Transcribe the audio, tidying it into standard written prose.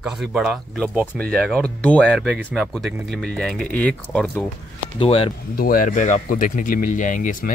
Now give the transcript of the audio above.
काफ़ी बड़ा glove box मिल जाएगा और दो एयरबैग इसमें आपको देखने के लिए मिल जाएंगे, एक और दो एयरबैग आपको देखने के लिए मिल जाएंगे इसमें।